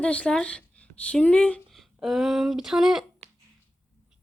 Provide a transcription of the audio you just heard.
Arkadaşlar, şimdi bir tane.